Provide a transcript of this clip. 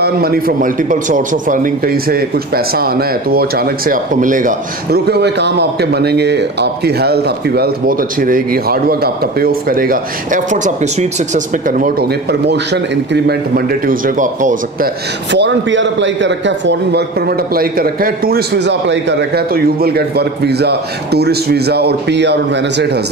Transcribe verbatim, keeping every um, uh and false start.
Earn money from multiple source of earning, कहीं से कुछ पैसा आना है तो वो अचानक से आपको मिलेगा। रुके हुए काम आपके बनेंगे, आपकी हेल्थ, आपकी वेल्थ बहुत अच्छी रहेगी, हार्डवर्क आपका पे ऑफ करेगा, एफर्ट्स आपके स्वीट सक्सेस पे कन्वर्ट होंगे, promotion, increment Monday Tuesday को आपका हो सकता है। Foreign P R apply कर रखा है, foreign work permit apply कर रखा है, tourist visa apply कर रखा है, तो you will get work visa, tourist visa और P R on Wednesday Thursday.